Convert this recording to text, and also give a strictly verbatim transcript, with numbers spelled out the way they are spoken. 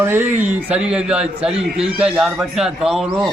ఈ సరిగా సరిగా తీయక ఏడబట్టిన దోమలు.